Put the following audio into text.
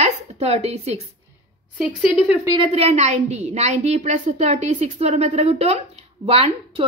36. 6 into 15 എത്രയാ? 90. 90 plus 36 എന്ന് പറയുമ്പോൾ എത്ര കിട്ടും? 1.